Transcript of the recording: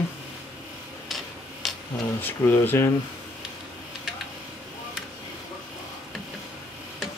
Screw those in.